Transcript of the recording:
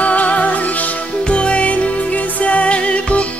Bu en güzel, bu.